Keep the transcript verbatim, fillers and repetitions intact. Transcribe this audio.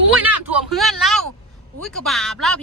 อุ้ยน้ำท่วมเพื่อนเราอุ้ยกระบาบเล่า.